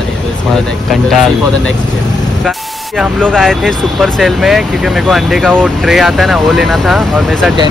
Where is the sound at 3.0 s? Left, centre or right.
Centre.